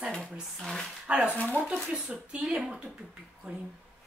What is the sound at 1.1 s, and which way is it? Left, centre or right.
A woman's voice, right.